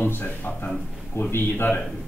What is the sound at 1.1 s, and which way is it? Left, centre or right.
Speech, left.